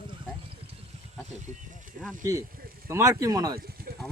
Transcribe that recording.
কি তোমার কি মনে হচ্ছে?